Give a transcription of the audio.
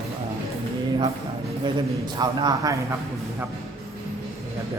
ตรงนี้นะครับอันนี้ก็จะมีชาวหน้าให้ครับตรงนี้ครับ นี่ครับเดี๋ยว